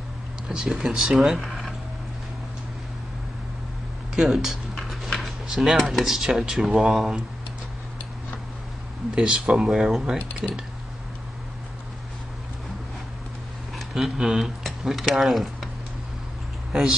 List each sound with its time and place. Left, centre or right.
0.5 s speech: centre
4.1 s speech: centre
9.1 s speech: centre
13.7 s speech: centre